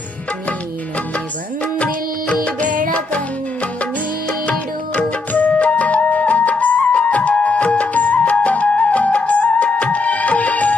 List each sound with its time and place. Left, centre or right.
1.6 s music: left
4.9 s music: left